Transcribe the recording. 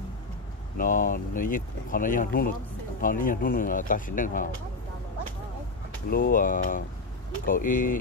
Nó họ nói họ nói ta xin năng họ lu cậu y.